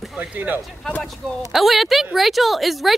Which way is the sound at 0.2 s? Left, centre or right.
Centre.